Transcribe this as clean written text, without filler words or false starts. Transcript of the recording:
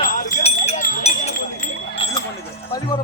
பள்ளிக்கூடம்.